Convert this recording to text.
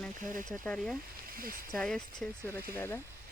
ઘરે જતા રહ્યા. બસ જાય જ છે સૂરજ દાદા.